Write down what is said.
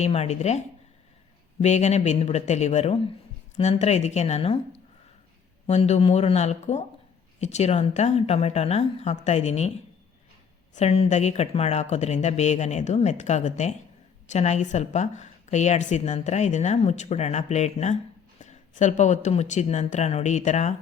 ಮಾಡಿದರೆ ಬೇಗನೆ ಬೆಂದ್ಬಿಡುತ್ತೆ ಲಿವರು. ನಂತರ ಇದಕ್ಕೆ ನಾನು ಒಂದು 3-4 ಹೆಚ್ಚಿರೋವಂಥ ಟೊಮೆಟೊನ ಹಾಕ್ತಾಯಿದ್ದೀನಿ. ಸಣ್ಣದಾಗಿ ಕಟ್ ಮಾಡಿ ಹಾಕೋದ್ರಿಂದ ಬೇಗನೆ ಅದು ಮೆತ್ತಗಾಗುತ್ತೆ. ಚೆನ್ನಾಗಿ ಸ್ವಲ್ಪ ಕೈ ಆಡಿಸಿದ ನಂತರ ಇದನ್ನು ಮುಚ್ಚಿಬಿಡೋಣ ಪ್ಲೇಟ್ನ. ಸ್ವಲ್ಪ ಹೊತ್ತು ಮುಚ್ಚಿದ ನಂತರ ನೋಡಿ, ಈ ಥರ.